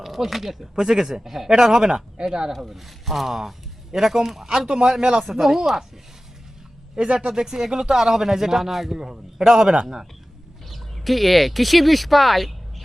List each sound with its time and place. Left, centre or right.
0.0 s speech: centre
0.8 s speech: centre
6.9 s speech: right
7.3 s speech: centre
10.7 s speech: centre